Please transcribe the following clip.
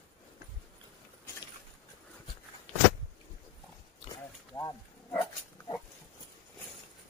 Yan.